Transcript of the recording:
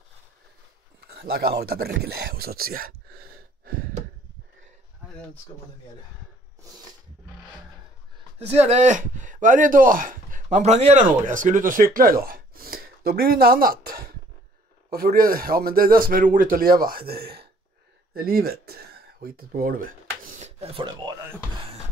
Lakanoita perkele, osatsia. Nej, det ska vara där nere. Du ser det, varje dag man planerar något. Jag skulle ut och cykla idag. Då blir det något annat. Varför det? Ja, men det är det som är roligt att leva. Det är livet. Skitet på golvet. Det får det vara.